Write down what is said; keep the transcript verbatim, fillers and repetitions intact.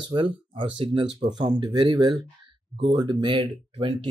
Well, our signals performed very well. Gold made twenty.